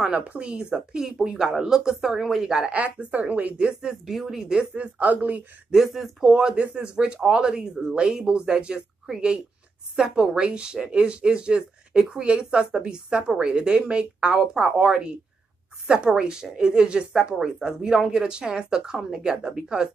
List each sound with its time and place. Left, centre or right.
0.3 s speech: right
2.7 s speech: right
4.9 s speech: right
5.7 s speech: centre